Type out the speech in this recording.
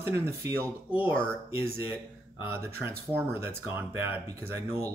In the field, or is it the transformer that's gone bad? Because I know a